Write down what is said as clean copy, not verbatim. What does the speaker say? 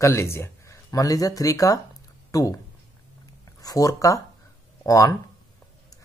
कर लीजिए। मान लीजिए 3 का 2, 4 का 1।